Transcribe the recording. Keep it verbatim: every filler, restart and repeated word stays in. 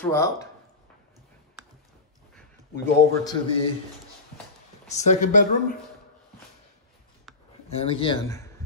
Throughout. We go over to the second bedroom, and again,